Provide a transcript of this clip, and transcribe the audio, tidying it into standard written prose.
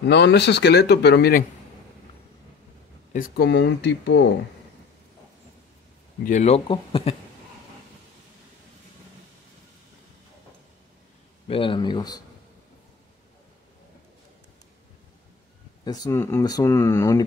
No, no es esqueleto, pero miren. Es como un tipo yeloco. Vean, amigos. Es un